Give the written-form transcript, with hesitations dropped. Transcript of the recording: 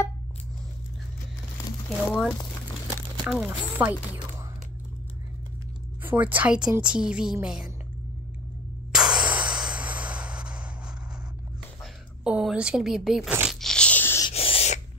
You know what? I'm gonna fight you for Titan TV Man. Oh, this is gonna be a big.